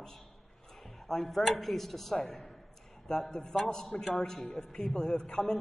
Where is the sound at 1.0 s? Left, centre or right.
Centre.